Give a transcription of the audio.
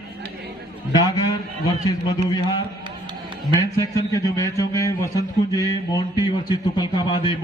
Dagar versus Madhu Vihar. Main section के जो match होंगे, Vasant Kunj A Monty versus Tughlakabad A.